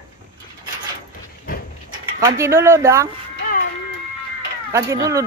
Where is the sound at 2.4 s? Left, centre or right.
Centre.